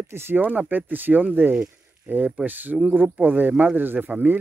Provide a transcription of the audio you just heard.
A petición de pues un grupo de madres de familia.